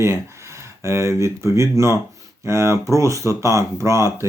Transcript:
Відповідно, просто так брати.